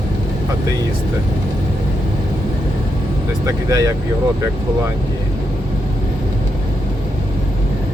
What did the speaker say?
Атеїсти. Десь так іде, як в Європі, як в Голландії.